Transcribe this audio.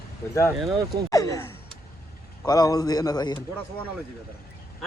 কলা মাছ দিয়ে না তাই। গোড়া সোয়ানা লই যাবে তারা।